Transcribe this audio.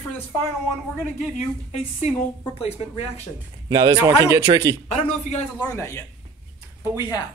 For this final one, we're going to give you a single replacement reaction. Now this one can get tricky. I don't know if you guys have learned that yet, but we have.